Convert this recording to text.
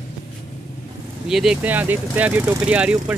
ये देखते हैं, आप देख सकते हैं आप, ये टोकरी आ रही है ऊपर।